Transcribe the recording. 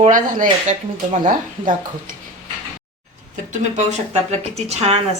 गोळा झाला याच्यात मी तुम्हाला दाखवते. तर तुम्ही पाहू शकता आपला किती छान.